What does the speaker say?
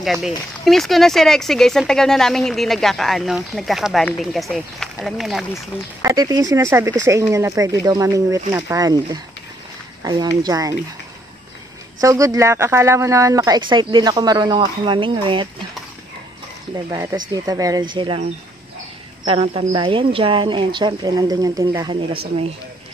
Gabi. Miss ko na si Rexy, guys. Ang tagal na namin hindi nagkakabanding kasi. Alam niyo na, busy. At ito yung sinasabi ko sa inyo na pwede daw mamingwit na pond. Ayan, dyan. So, good luck. Akala mo naman maka-excite din ako, marunong ako mamingwit. Diba? Tapos dito meron silang parang tambayan dyan. And syempre, nandun yung tindahan nila sa may